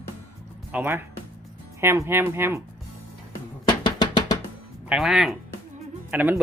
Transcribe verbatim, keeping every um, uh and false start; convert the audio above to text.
เอามา แฮมแฮมแฮม ข้างล่าง อันนั้นมัน